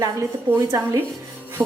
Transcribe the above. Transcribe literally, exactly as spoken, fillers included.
लागली तर पोळी चांगली.